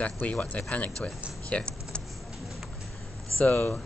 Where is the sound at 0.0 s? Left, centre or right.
Left.